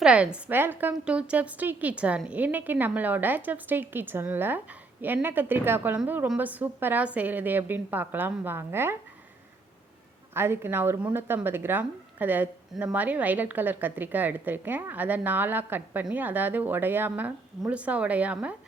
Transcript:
Friends, welcome to Chefsri Kitchen. இன்றைக்கி நம்மளோட செப்ஸ்ரீ கிச்சனில் எண்ணெய் கத்திரிக்காய் குழம்பு ரொம்ப சூப்பராக செய்கிறது எப்படின்னு பார்க்கலாம் வாங்க. அதுக்கு நான் ஒரு 350 கிராம் அதை இந்த மாதிரி வைலட் கலர் கத்திரிக்காய் எடுத்திருக்கேன். அதை நாலாக கட் பண்ணி, அதாவது உடையாமல், முழுசாக உடையாமல்.